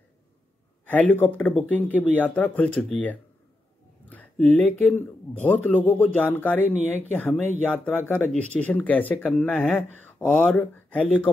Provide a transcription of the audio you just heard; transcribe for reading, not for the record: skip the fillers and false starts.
Helicopter booking की भी यात्रा खुल चुकी है। लेकिन बहुत लोगों को जानकारी नहीं है कि हमें यात्रा का रजिस्ट्रेशन कैसे करना है और हेलीकॉप्टर।